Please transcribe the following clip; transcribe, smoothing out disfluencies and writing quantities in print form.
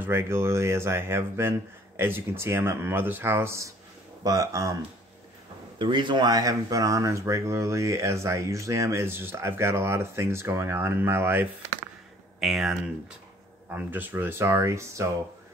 Regularly as I have been. As you can see, I'm at my mother's house. But the reason why I haven't been on as regularly as I usually am is just I've got a lot of things going on in my life, and I'm just really sorry. So